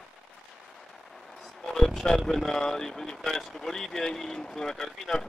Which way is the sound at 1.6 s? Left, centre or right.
Centre.